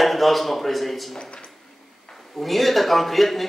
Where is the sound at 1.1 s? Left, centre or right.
Left.